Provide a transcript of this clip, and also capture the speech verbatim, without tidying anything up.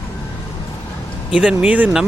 இதன் மீது நம்.